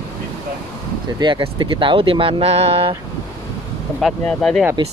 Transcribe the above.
Jadi agak sedikit tahu di mana tempatnya tadi habis.